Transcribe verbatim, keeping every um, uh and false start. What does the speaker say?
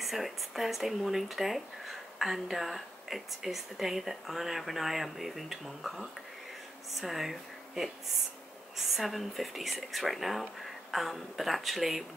So it's Thursday morning today, and uh, it is the day that Arnav and I are moving to Mongkok. So it's seven fifty-six right now, um, but actually